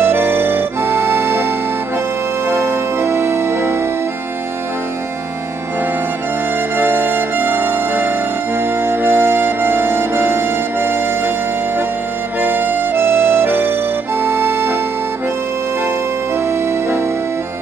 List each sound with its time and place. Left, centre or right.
0.0 s music: right
6.8 s music: right
12.4 s music: right